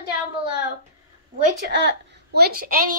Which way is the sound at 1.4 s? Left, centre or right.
Right.